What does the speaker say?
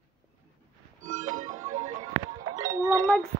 والله ماكس.